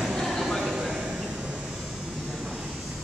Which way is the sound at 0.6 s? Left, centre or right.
Centre.